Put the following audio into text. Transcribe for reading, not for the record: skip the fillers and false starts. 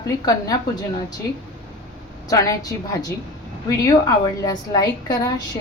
आपली कन्यापूजनाची चण्याची भाजी. व्हिडिओ आवडल्यास लाईक करा.